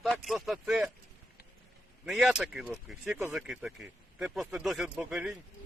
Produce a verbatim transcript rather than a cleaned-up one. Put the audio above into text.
Так просто це не я такий ловкий, всі козаки такі. Це просто досвід поколінь.